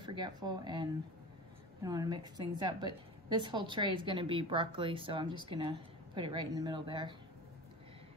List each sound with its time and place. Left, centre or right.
0.0 s a woman's voice: centre